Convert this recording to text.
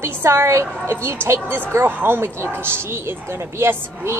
Be sorry if you take this girl home with you, because she is going to be a sweet.